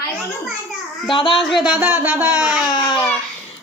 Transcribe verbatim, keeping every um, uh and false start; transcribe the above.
দাদা আসবে, দাদা দাদা।